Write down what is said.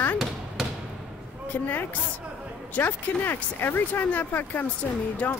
Connects. Jeff connects every time that puck comes to him. You don't